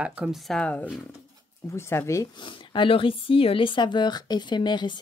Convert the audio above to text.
Comme ça, vous savez. Alors ici, les saveurs éphémères et